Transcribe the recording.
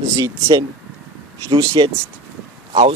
Sitzen. Schluss jetzt. Aus.